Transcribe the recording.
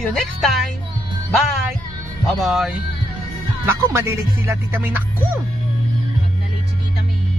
You next time. Bye! Bye-bye! Naku, malilate sila, Tita May. Naku! Pag na-late si Tita May.